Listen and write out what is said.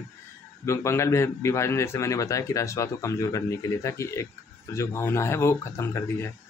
बंगाल विभाजन जैसे मैंने बताया कि राष्ट्रवाद को कमज़ोर करने के लिए था कि एक जो भावना है वो ख़त्म कर दी जाए।